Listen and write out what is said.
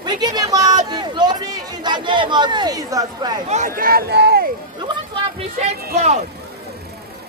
We give him all the glory in the name of Jesus Christ. We want to appreciate God.